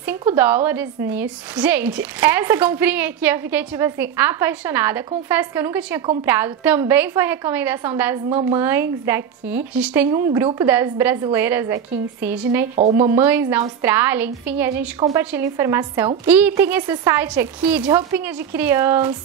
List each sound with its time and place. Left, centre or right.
0.0 s a woman's voice: centre
8.3 s a woman's voice: centre
8.5 s a woman's voice: centre